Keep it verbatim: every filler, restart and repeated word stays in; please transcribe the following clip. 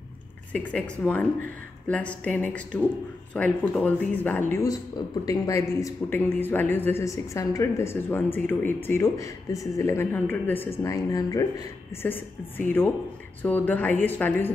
six x one plus ten x two. So I'll put all these values, putting by these, putting these values. This is six hundred, this is one zero eight zero, this is eleven hundred, this is nine hundred, this is zero. So the highest value is